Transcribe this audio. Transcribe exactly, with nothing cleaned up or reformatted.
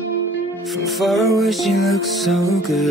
From far away she looks so good.